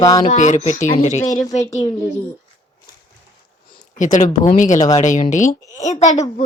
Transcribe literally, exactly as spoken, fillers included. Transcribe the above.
అను పేరు పెట్టి ఉండిరి. పేరు పెట్టి ఉండిరి. ఇతడు భూమి గలవాడయుండి ఇతడు.